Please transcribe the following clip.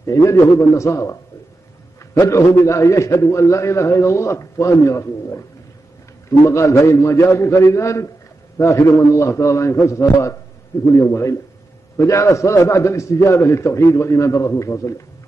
يعني من اليهود والنصارى، فادعهم إلى أن يشهدوا أن لا إله إلا الله وأني رسول الله. ثم قال: فإن أجابوك لذلك فأخبرهم أن الله افترض عليهم 5 صلوات في كل يوم وليلة. فجعل الصلاة بعد الاستجابة للتوحيد والإيمان بالرسول صلى الله عليه وسلم.